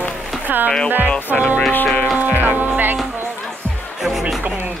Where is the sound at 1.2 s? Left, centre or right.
Left.